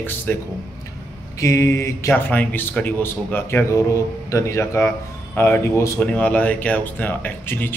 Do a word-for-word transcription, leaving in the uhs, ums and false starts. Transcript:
देखो कि क्या फ्लाइंग बीस्ट का डिवोर्स होगा, क्या गौरव तनेजा का डिवोर्स होने वाला है, क्या उसने एक्चुअली।